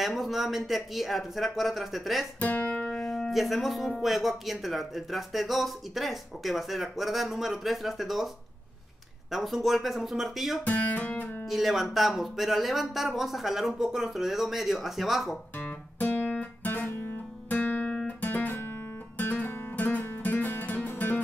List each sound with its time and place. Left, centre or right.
0.0 s speech: centre
2.4 s music: left
3.0 s speech: centre
9.3 s speech: centre
10.6 s music: left
11.4 s speech: centre
15.5 s music: left
17.5 s guitar: left
17.8 s guitar: centre
18.2 s guitar: left
20.2 s music: left